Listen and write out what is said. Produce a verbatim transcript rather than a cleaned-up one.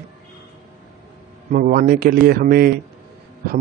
मंगवाने के लिए हमें।